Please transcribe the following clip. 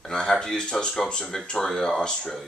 And I have to use telescopes in Victoria, Australia.